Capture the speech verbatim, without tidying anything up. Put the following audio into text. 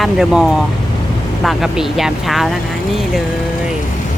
ามเดอะมอลล์ บางกะปิยามเช้านะคะ นี่เลย